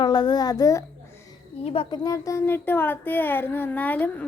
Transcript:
ഉള്ളത്. അത് ഈ ബക്കറ്റിനകത്ത് തന്നെ ഇട്ട് വളർത്തിയതായിരുന്നു. എന്നാലും.